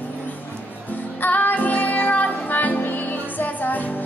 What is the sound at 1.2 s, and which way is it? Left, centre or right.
Music, left.